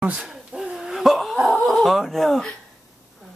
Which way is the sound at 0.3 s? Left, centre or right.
Centre.